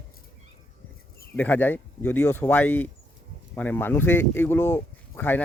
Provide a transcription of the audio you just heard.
দেখা যায়, যদিও সবাই মানে মানুষে এইগুলো খায় না।